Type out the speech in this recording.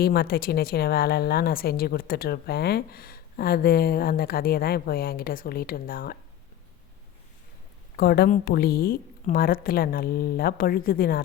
மற்ற சின்ன சின்ன வேலையெல்லாம் நான் செஞ்சு கொடுத்துட்ருப்பேன். அது அந்த கதையை தான் இப்போ என்கிட்ட சொல்லிகிட்டு இருந்தாங்க. கொடம்புளி மரத்தில் நல்லா பழுக்குது.